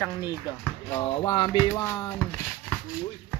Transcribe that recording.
Siyang niga. Oh, 1v1.